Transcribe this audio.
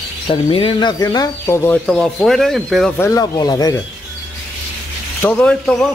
Termine el nacional, todo esto va afuera y empiezo a hacer las voladeras. Todo esto va